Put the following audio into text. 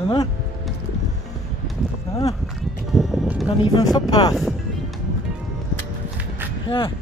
Yna. Ah, uneven footpath. Yeah.